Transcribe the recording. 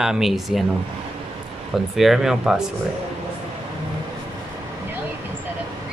Amaze, ano. Confirm yung password.